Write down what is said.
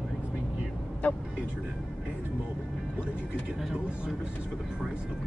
Nope. Internet and mobile. What if you could get both services for the price of